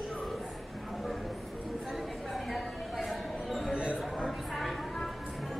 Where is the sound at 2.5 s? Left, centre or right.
Centre.